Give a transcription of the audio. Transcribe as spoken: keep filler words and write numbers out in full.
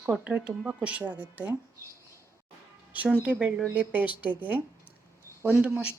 ಕೊಟ್ಟರೆ ತುಂಬ ಖುಷಿಯಾಗುತ್ತೆ. ಶುಂಠಿ ಬೆಳ್ಳುಳ್ಳಿ ಪೇಸ್ಟಿಗೆ ಒಂದು ಮುಷ್ಟಿ.